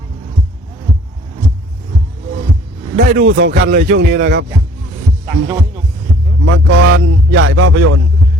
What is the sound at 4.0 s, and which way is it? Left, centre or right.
Speech, right.